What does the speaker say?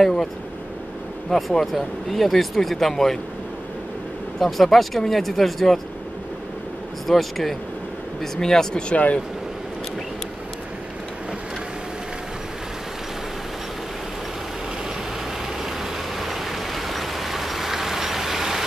Вот на фото. И еду из студии домой. Там собачка меня где-то ждет с дочкой. Без меня скучают.